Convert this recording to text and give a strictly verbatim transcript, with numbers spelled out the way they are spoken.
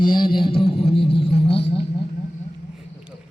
ရတဲ့ပုဂ္ဂိုလ်နဲ့တကွာ။